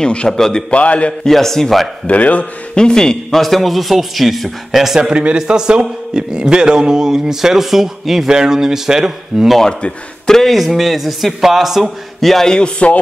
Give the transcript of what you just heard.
Um chapéu de palha e assim vai, beleza? Enfim, nós temos o solstício. Essa é a primeira estação, verão no hemisfério sul, inverno no hemisfério norte. 3 meses se passam e aí o sol